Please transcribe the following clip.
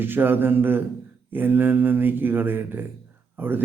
ശിക്ഷാദണ്ഡ് എന്നിൽ നിന്ന് നീക്കിക്കളയട്ടെ. അവിടുത്തെ.